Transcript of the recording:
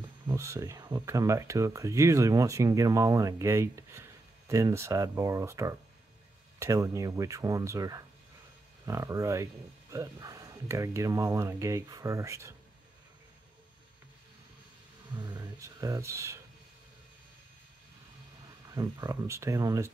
We'll see. We'll come back to it, because usually once you can get them all in a gate, then the sidebar will start telling you which ones are not right. But you got to get them all in a gate first. All right, so that's having problems staying on this.